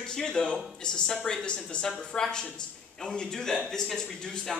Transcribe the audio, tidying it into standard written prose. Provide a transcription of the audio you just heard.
Here, though, is to separate this into separate fractions, and when you do that, this gets reduced down.